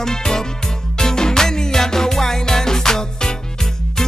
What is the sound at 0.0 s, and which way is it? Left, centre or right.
Music, centre.